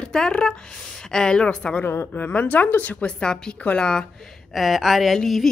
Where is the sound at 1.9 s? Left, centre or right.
Left; by 4.0 s centre.